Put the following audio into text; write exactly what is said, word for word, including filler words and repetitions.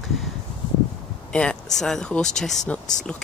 Yeah, so the horse chestnuts look.